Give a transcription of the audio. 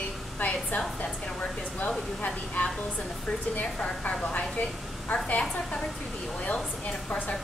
By itself, that's going to work as well. We do have the apples and the fruits in there for our carbohydrate. Our fats are covered through the oils, and of course our